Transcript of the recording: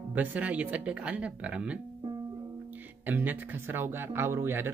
በሥራ የጸደቀ አልነበረምን? እምነት ከሥራው ጋር አብሮ ያደርግ።